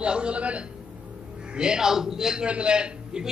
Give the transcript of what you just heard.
அவர் சொல்லவே இல்லை. ஏன்னா அவர் கொடுத்தேன்னு கேட்கல. இப்ப.